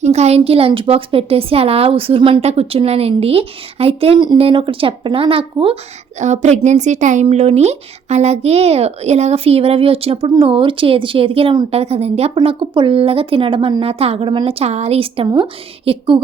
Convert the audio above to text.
ఇంకా ఆయనకి lunch box పెట్టేసి అలా ఉసురుమంటా కూర్చున్నానండి. అయితే నేను ఒకటి చెప్పనా, నాకు ప్రెగ్నెన్సీ టైంలోని అలాగే ఇలాగ ఫీవర్ అవి వచ్చినప్పుడు నోరు చేదు చేదుగా ఇలా ఉంటుంది కదండి. అప్పుడు నాకు పుల్లగా తినడం అన్నా తాగడం అన్నా చాలా ఇష్టము. ఎక్కువగా.